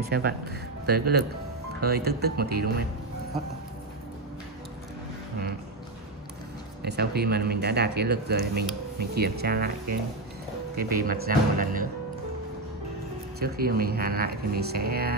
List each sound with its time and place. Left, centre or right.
0.8 s speech: right
6.8 s speech: right
13.4 s speech: right